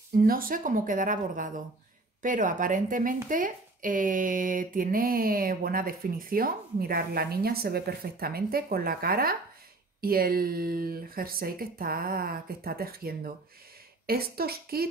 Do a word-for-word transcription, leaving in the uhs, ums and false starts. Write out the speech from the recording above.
No sé cómo quedará bordado, pero aparentemente eh, tiene buena definición. Mirad, la niña se ve perfectamente con la cara y el jersey que está, que está tejiendo. Estos kits